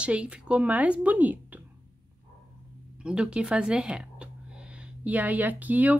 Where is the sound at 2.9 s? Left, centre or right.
Centre.